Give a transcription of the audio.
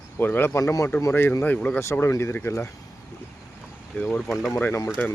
ஒரு வேளை பண்டமாற்று முறை இருந்தால் இவ்வளோ கஷ்டப்பட வேண்டியது இருக்குல்ல. ஏதோ ஒரு பண்ட முறை நம்மள்ட்ட.